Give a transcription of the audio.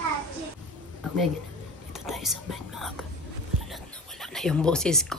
Okay, dito tayo sa bed, mga wala na yung boses ko.